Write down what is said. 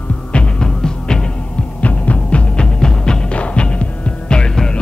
(no speech)